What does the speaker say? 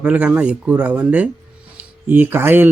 కన్నా ఎక్కువ రావండి. ఈ కాయిన్.